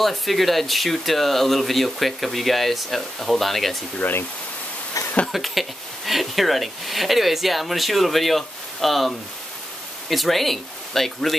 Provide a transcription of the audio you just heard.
I figured I'd shoot a little video quick of you guys. Hold on, I gotta see if you're running. Okay, you're running. Anyways, yeah, I'm gonna shoot a little video. It's raining, like really.